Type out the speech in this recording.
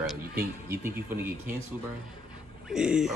Bro, you think you finna get canceled, bro? Yeah.